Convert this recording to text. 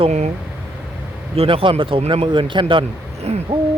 ส่ง อยู่นครปฐมนะมื้ออื่นแคนดอน พู